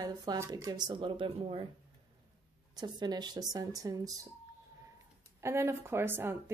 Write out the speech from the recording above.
The flap, it gives a little bit more to finish the sentence. And then of course,